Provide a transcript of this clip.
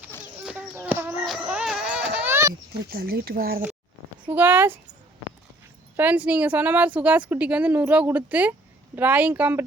எப்படி தள்ளிட்டு வாரது. சுகாஸ் ஃப்ரெண்ட்ஸ், நீங்கள் சொன்ன மாதிரி சுகாஸ் குட்டிக்கு வந்து 100 ரூவா கொடுத்து டிராயிங்.